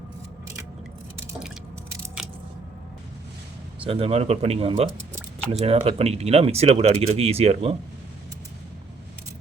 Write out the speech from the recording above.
So இந்த மாதிரி cut பண்ணிக்கோங்க நண்பா. சின்ன சின்னதாக கட் பண்ணிக்கிட்டிங்கன்னா மிக்சியில் போட்டு அடிக்கிறதுக்கு ஈஸியாக இருக்கும்.